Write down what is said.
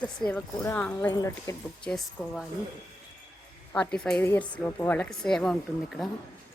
సేవ కూడా ఆన్లైన్లో టికెట్ బుక్ చేసుకోవాలి. 45 ఇయర్స్ లోపు వాళ్ళకి సేవ ఉంటుంది ఇక్కడ.